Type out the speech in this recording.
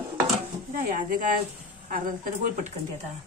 नाही, आधी काय अर्धा तास तरी होईल पटकन ते आता.